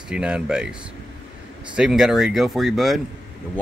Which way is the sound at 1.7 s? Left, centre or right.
Centre.